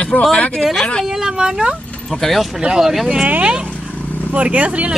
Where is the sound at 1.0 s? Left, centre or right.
Centre.